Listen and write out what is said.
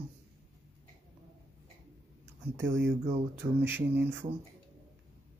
Until you go to machine info.